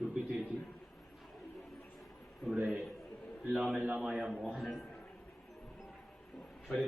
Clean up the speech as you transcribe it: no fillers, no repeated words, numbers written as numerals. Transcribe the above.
ചേച്ചി, നമ്മുടെ എല്ലാമായ മോഹനൻ.